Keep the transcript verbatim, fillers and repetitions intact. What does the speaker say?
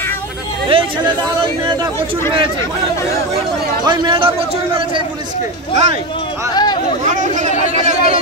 এই ছেলেটা আর ওই মেয়েটা প্রচুর মেরেছে, ওই মেয়েটা প্রচুর মেরেছে এই পুলিশকে। তাই।